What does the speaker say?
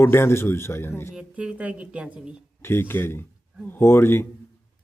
گوڈیاں تے سوزش آ جاندی۔ ہاں جی، ایتھے وی تاں گٹیاں چ وی۔ ٹھیک ہے جی، ہور جی؟